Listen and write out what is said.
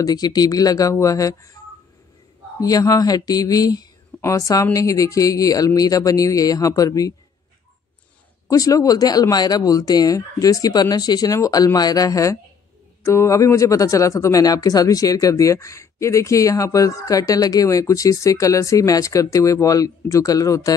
देखिए टीवी लगा हुआ है, यहाँ है टीवी और सामने ही देखिए ये अलमीरा बनी हुई है। यहाँ पर भी कुछ लोग बोलते हैं अलमीरा बोलते हैं, जो इसकी प्रोनाउंसिएशन है वो अलमीरा है। तो अभी मुझे पता चला था तो मैंने आपके साथ भी शेयर कर दिया। ये देखिए यहाँ पर कर्टन लगे हुए हैं, कुछ इससे कलर से ही मैच करते हुए, वॉल जो कलर होता है।